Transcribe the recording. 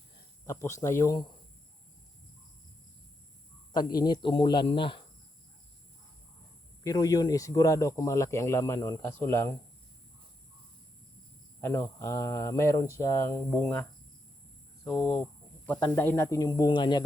Tapos na yung tag-init, umulan na. Pero yun eh, sigurado ako malaki ang laman nun. Kaso lang, mayroon siyang bunga. So, patandain natin yung bunga niya.